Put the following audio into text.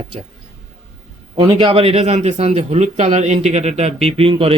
আচ্ছা, অনেকে আবার এটা জানতে চান যে হলুদ কালার ইন্ডিকেটরটা বিপিং করে।